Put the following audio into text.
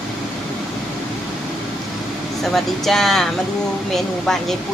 สวัสดีจ้า มาดูเมนูบ้านยายปุ้ย